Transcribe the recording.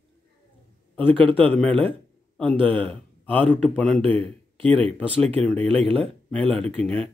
அதுக்கடுத்து அது மேலே அந்த 6 to 12 கீரை பசலைக்கீரையுடைய இலைகளை மேலே அடுக்குங்க.